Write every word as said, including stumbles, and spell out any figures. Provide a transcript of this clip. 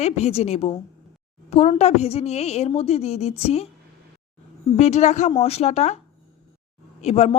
ভেজে নেব। ফোড়নটা ভেজে নিয়ে এর মধ্যে দিয়ে দিচ্ছি বেটে রাখা মশলাটা। এবার।